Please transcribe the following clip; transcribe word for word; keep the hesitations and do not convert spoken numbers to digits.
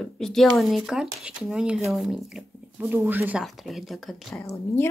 Сделанные карточки, но не заламинированные. Буду уже завтра их до конца ламинировать.